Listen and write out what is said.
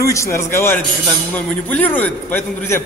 Привычно разговаривать, когда мной манипулируют, поэтому, друзья,